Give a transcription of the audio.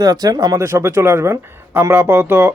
যাচ্ছেন আমাদের শপে চলে আসবেন। আমরা আপাতত।